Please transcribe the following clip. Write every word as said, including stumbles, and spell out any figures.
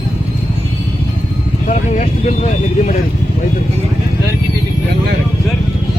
Sir, ನೀವು ಎಷ್ಟು bill ನಿಗದಿ ಮಾಡ್ಯಾರಿ ರೈತರು?